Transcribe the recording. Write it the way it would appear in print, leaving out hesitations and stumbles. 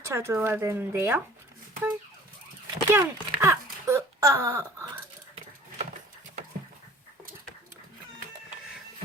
쳐줘야 되는데요. 그냥 아, 으, 아.